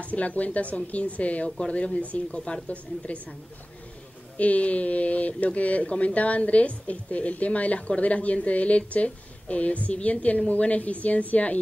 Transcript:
Fácil la cuenta, son 15 corderos en 5 partos en 3 años. Lo que comentaba Andrés, el tema de las corderas diente de leche, si bien tienen muy buena eficiencia.